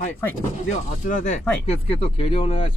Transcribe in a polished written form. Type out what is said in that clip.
はい。では、あちらで受付と計量お願いします。